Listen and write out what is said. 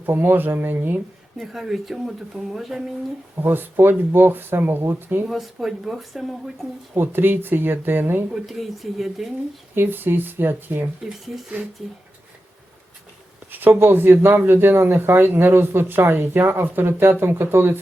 Поможе мені Нехай у цьому допоможе мені Господь Бог Всемогутній, Господь Бог Всемогутній, у Трійці єдиний у Трійці єдиній і всі святі. І всі святі. Що Бог з'єднав, людина нехай не розлучає. Я авторитетом католицької.